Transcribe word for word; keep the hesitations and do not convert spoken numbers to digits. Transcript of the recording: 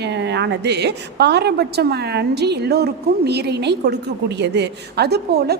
ஆனது பாரபட்சம் அன்றி எல்லோருக்கும் நீரினை கொடுக்கக்கூடியது. அதுபோல்.